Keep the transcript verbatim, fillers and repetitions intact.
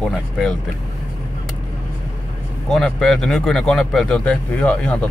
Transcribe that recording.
Konepelti. Konepelti, nykyinen konepelti on tehty ihan, ihan.